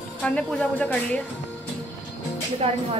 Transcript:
हमने पूजा वूजा कर ली है, बेचारे।